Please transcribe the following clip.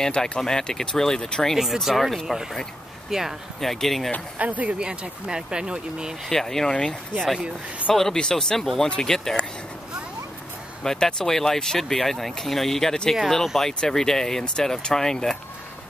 Anticlimactic. It's really the training that's the hardest part, right? Yeah. Yeah, getting there. I don't think it'd be anticlimactic, but I know what you mean. Yeah, you know what I mean? It's like, Yeah, I do. Oh, it'll be so simple once we get there. But that's the way life should be, I think. You know, you got to take little bites every day instead of trying to